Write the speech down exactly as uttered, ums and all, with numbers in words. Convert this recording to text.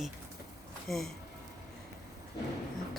예.